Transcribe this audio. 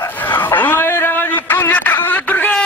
お前らが日本でやってることかっとるか。